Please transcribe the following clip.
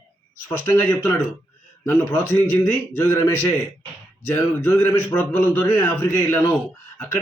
స్పష్టంగా చెప్తున్నాడు, నన్ను ప్రోత్సహించింది జోగి రమేషే. జోగి రమేష్ ప్రోద్బలంతో నేను ఆఫ్రికా వెళ్ళాను. అక్కడ.